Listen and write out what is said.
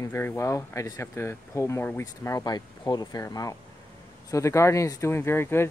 Very well. I just have to pull more weeds tomorrow, but I pulled a fair amount. So the garden is doing very good.